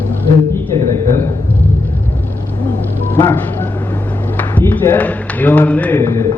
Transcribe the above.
Teacher character teacher இவன் வந்து.